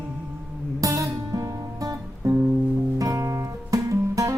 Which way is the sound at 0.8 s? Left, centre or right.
Right.